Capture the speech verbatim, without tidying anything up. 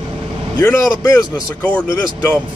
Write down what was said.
You're not a business according to this dumb.